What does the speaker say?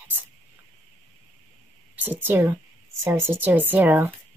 C2, so C2 is 0.